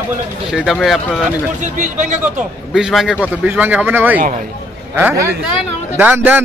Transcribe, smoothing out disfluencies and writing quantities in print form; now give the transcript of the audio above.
সেই দামে আপনারা নেবেন। 20 ভাঙে কত? 20 ভাঙে কত? 20 ভাঙে হবে না ভাই? হ্যাঁ, দেন দেন।